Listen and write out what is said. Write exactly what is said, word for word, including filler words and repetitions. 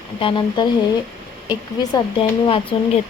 त्यानंतर हे एकवीस अध्याय मी वाचून घेतले.